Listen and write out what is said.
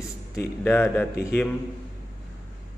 Isti'dadatihim.